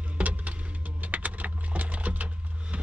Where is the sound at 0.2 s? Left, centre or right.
Right.